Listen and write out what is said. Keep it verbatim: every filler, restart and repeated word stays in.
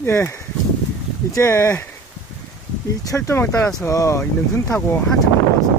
예, 이제 이 철조망 따라서 이 능선 타고 한참 올라와서.